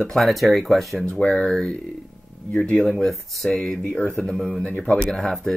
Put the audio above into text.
The planetary questions where you're dealing with, say, the Earth and the Moon, then you're probably going to have to